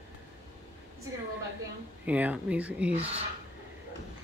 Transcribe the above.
Is he gonna roll back down? Yeah, he's.